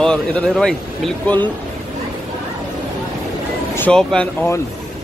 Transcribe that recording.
और इधर देख भाई बिल्कुल shop and on.